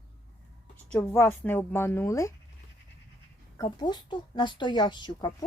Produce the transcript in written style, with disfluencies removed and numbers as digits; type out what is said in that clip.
Щоб вас не обманули, капусту, настоящу капусту.